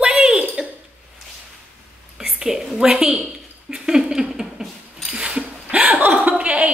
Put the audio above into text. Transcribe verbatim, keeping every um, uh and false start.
Wait! Biscuit, wait. Okay.